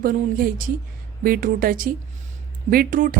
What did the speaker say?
बनवून घ्यायची बीटरूटाची. बीटरूट.